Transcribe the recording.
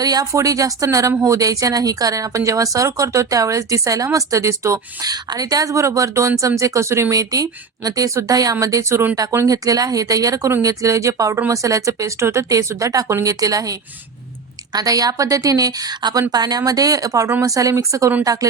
तर या फोडी जास्त नरम होऊ द्यायच्या नाही, कारण आपण जेव्हा सर्व करतो त्यावेळेस दिसायला मस्त दिसतो. आणि त्याचबरोबर 2 चमचे कसुरी मेथी ते सुद्धा यामध्ये चुरून टाकून घेतलेलं आहे. तयार करून घेतलेलं जे पावडर मसाल्याचं पेस्ट होतं ते सुद्धा टाकून घेतलेलं आहे. आता या पद्धतीने आपण पाण्यामध्ये पावडर मसाले मिक्स करून टाकलेले.